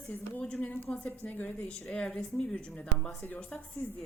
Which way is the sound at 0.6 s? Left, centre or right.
Left.